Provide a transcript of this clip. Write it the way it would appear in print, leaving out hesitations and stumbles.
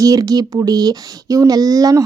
ಜೀರ್ಗೆ ಪುಡಿ ಇವನ್ನೆಲ್ಲನೂ.